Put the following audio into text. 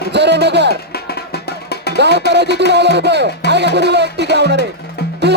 जरेनगर गावकऱ्याचे 1,500 रुपये आहे का कोणी वैयक्तिक लावणार आहे?